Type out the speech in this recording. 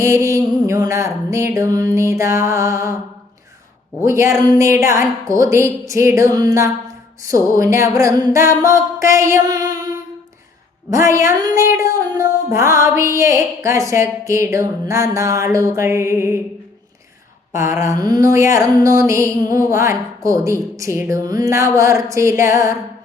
എരിഞ്ഞുണർന്നിടുന്നിതാ. ഉയർന്നിടാൻ കൊതിച്ചിടുന്ന സൂനവൃന്ദമൊക്കെയും ഭയന്നിടുന്നു ഭാവിയെ കശക്കിടുന്ന നാളുകൾ. പറന്നുയർന്നു നീങ്ങുവാൻ കൊതിച്ചിടുന്നവർ ചിലർ.